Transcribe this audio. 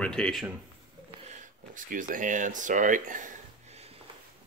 Fermentation. Excuse the hands, sorry.